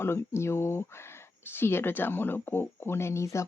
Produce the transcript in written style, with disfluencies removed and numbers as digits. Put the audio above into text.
အဲ့လိုမျိုးရှိတဲ့အတွက်ကြောင့်မို့လို့ကိုနဲ့နီးစပ်